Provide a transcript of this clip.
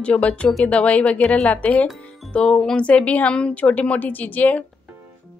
जो बच्चों के दवाई वगैरह लाते हैं तो उनसे भी हम छोटी मोटी चीज़ें।